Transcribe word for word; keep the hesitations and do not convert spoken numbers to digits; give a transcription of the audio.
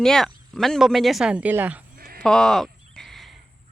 เนี่ยมันบ่แม่นจั่งซั้นติล่ะพอ